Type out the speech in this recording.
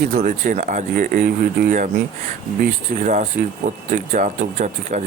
ধরেছেন, আজকে এই ভিডিও আমি বৃশ্চিক রাশির প্রত্যেক জাতক জাতিকার।